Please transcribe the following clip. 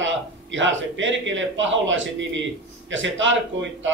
Ihan se perkele paholaisen nimi, ja se tarkoittaa.